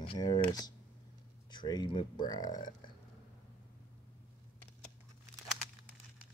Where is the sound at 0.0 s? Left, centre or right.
Centre.